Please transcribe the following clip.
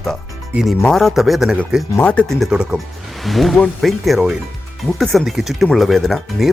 ഇനി മാറാത്ത വേദനകൾക്ക് മാറ്റത്തിന്റെ തുടക്കം. Move on pain care oil. മുട്ടുസന്ധിക്ക് ചുറ്റുമുള്ള വേദന.